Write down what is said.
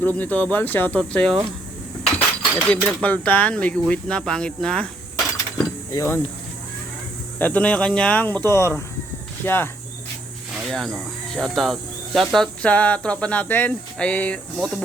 Group ni Tobal, shoutout sa'yo. Ito yung pinagpalitan, may guhit na, pangit na. Ayun. Ito na yung kanyang motor. Siya. O, ayan o. Shoutout. Shoutout sa tropa natin, ay Moto.